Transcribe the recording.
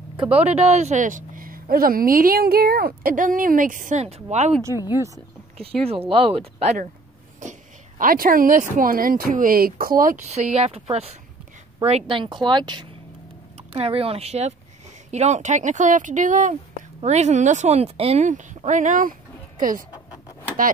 Kubota does is there's a medium gear. It doesn't even make sense. Why would you use it? Just use a low. It's better. I turned this one into a clutch, so you have to press brake then clutch whenever you want to shift. You don't technically have to do that. The reason this one's in right now, because that